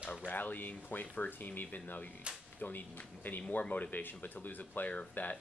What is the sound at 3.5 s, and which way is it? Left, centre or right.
Speech, left.